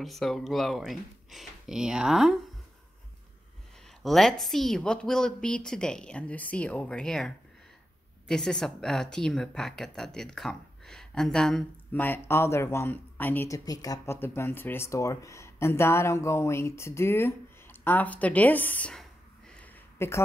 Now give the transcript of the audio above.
So glowing. Yeah. Let's see, what will it be today? And you see over here, this is a Temu packet that did come. And then my other one I need to pick up at the Bunsri store. And that I'm going to do after this, because